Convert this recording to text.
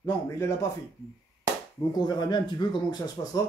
Non, mais il ne l'a pas fait. Donc on verra bien un petit peu comment que ça se passera.